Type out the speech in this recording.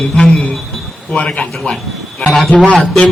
ท่านผู้ว่าราชการจังหวัดนราธิวาสเต็ม